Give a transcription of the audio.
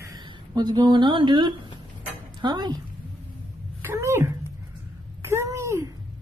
What's going on, dude? Hi. Come here. Come here.